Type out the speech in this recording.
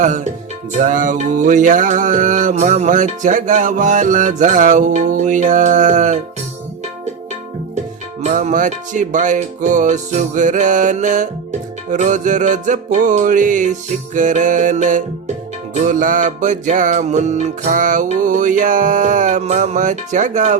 जाऊया मामाच्या गावाला जाऊया. मामाची बायको सुगरण, रोज रोज पोळी शिकरण, गुलाब जामुन खाऊया मामाच्या गावाला.